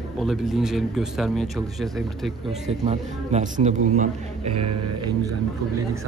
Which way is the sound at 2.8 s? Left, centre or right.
Right.